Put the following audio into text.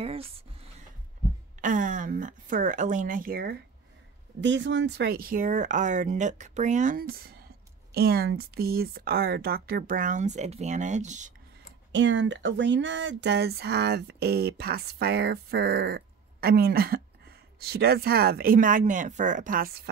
For Elena here. These ones right here are NUK brand, and these are Dr. Brown's Advantage. And Elena does have a pacifier for, I mean, she does have a magnet for a pacifier.